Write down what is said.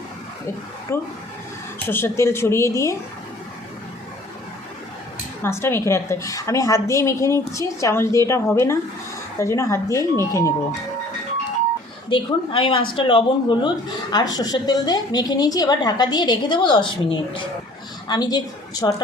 একটু সর্ষের তেল ছড়িয়ে দিয়ে মাছটা মেখে রাখতে হয়। আমি হাত দিয়েই মেখে নিচ্ছি, চামচ দিয়ে এটা হবে না, তার জন্য হাত দিয়েই মেখে নেব। দেখুন, আমি মাছটা লবণ, হলুদ আর সর্ষের তেল দিয়ে মেখে নিয়েছি। এবার ঢাকা দিয়ে রেখে দেবো 10 মিনিট। আমি যে 6টা